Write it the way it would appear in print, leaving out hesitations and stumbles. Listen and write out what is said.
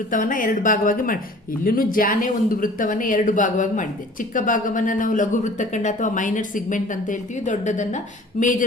ವೃತ್ತವನ್ನ ಎರಡು ಭಾಗವಾಗಿ ಮಾಡಿ, ಇಲ್ಲೂ ಜಾನೆ ಒಂದು ವೃತ್ತವನ್ನ ಎರಡು ಭಾಗವಾಗಿ ಮಾಡಿದೆ. ಚಿಕ್ಕ ಭಾಗವನ್ನ ನಾವು ಲಘು ವೃತ್ತಖಂಡ ಅಥವಾ ಮೈನರ್ ಸೆಗ್ಮೆಂಟ್ ಅಂತ ಹೇಳ್ತೀವಿ, ದೊಡ್ಡದನ್ನ ಮೇಜರ್.